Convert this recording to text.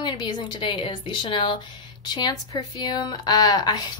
I'm going to be using today is the Chanel Chance perfume. I